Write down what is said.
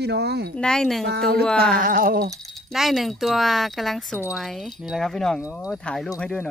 พี่น้อง ได้หนึ่งตัว ได้หนึ่งตัวกำลังสวย นี่แหละครับพี่น้อง โอ้ ถ่ายรูปให้ด้วยหน่อย